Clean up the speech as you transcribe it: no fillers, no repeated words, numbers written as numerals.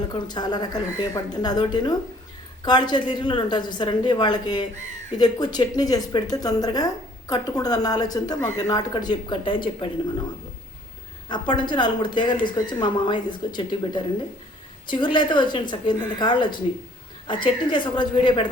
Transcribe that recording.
చాలా రకాలు ఉపయోగపడుతుంది. అదొకటిను కాళ్ళు చేతులు ఇరిగిన వాళ్ళు ఉంటారు చూసారండి, వాళ్ళకి ఇది ఎక్కువ చట్నీ చేసి పెడితే తొందరగా కట్టుకుంటుంది అన్న ఆలోచనతో మాకు నాటుకట్టు చెప్పి కట్టాయని చెప్పాడండి మన మాకు. అప్పటి నుంచి 4-3 తీగలు తీసుకొచ్చి మా మామయ్య తీసుకొచ్చి చెట్టుకి పెట్టారండి. చిగురులు అయితే వచ్చినాయి చక్కగా, ఇంత కాళ్ళు వచ్చినాయి. ఆ చట్నీ చేసి ఒకరోజు వీడియో పెడతాను.